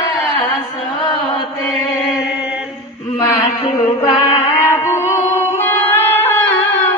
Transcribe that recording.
Soter Maku babu.